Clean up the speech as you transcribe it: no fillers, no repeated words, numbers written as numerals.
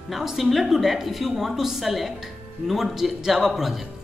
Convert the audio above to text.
Now similar to that, if you want to select Node Java project.